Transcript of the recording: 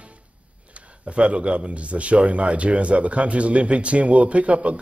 The federal government is assuring Nigerians that the country's Olympic team will pick up a